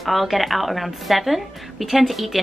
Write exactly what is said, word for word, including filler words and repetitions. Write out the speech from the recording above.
I'll get it out around seven. We tend to eat dinner.